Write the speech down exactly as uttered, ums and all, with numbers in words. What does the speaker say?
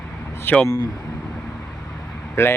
ชม แปล